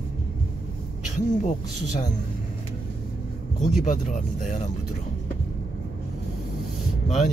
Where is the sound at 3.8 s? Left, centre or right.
Left.